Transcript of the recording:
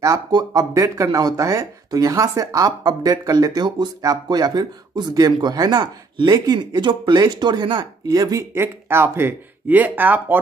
App को update करना होता है तो यहाँ से आप अपडेट कर लेते हो उस ऐप को या फिर उस गेम को, है ना। लेकिन ये जो प्ले स्टोर है ना, ये भी एक ऐप है। ये ऐप।